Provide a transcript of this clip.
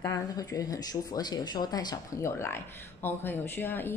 大家都会觉得很舒服，而且有时候带小朋友来，哦，可能有需要医。